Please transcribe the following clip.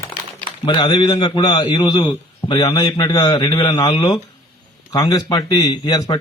మరి అదే విధంగా కూడా ఈ రోజు మరి అన్న చెప్పినట్టుగా 2004లో కాంగ్రెస్ party, TRS party.